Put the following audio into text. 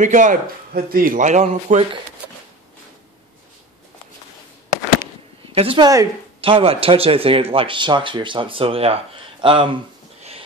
We gotta put the light on real quick. Yeah, this is probably time I touch anything, it like shocks me or something, so yeah.